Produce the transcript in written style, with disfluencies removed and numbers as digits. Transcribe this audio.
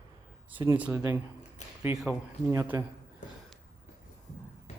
Сьогодні цілий день приїхав міняти.